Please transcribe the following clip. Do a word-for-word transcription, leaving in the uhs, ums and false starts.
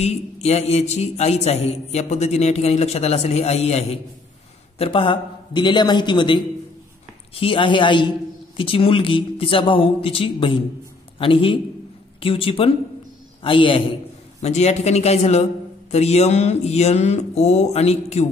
या एची आईच आहे. या पद्धतीने या ठिकाणी लक्षात आलं असेल, हे आई आहे. तर पहा, दिलेल्या माहितीमध्ये ही आहे आई, तिची मुलगी, तिचा भाऊ, तिची बहीण आणि ही क्यूची पण आई आहे. म्हणजे या ठिकाणी काय झालं तर M, N, O आणि क्यू.